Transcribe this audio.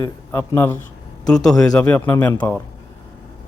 আপনার দ্রুত হয়ে যাবে আপনার ম্যান পাওয়ার।